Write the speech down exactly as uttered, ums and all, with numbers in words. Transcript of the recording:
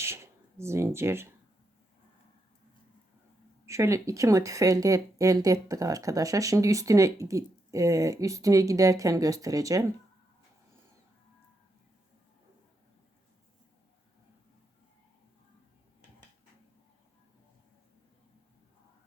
Zincir. Şöyle iki motif elde, elde ettik arkadaşlar. Şimdi üstüne üstüne giderken göstereceğim.